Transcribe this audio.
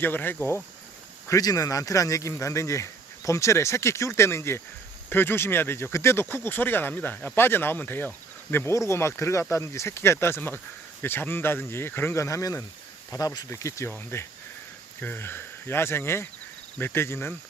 공격을 하고 그러지는 않더란 얘기입니다. 근데 이제 봄철에 새끼 키울 때는 이제 더 조심해야 되죠. 그때도 쿡쿡 소리가 납니다. 빠져나오면 돼요. 근데 모르고 막 들어갔다든지 새끼가 있다 해서 막 잡는다든지 그런 건 하면은 받아볼 수도 있겠죠. 근데 그 야생의 멧돼지는